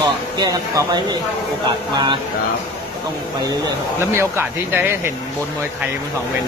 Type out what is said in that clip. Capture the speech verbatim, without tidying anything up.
ก็แก้กันต่อไปพี่โอกาสมา ครับ ต้องไปเรื่อยๆครับ แล้วมีโอกาสที่จะให้เห็นบนมวยไทยบนสังเวียน